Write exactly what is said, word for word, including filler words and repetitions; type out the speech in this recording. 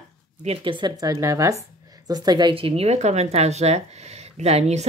Wielkie serca dla Was. Zostawiajcie miłe komentarze dla niej.